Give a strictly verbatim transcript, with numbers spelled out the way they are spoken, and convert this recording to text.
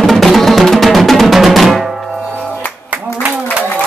All right.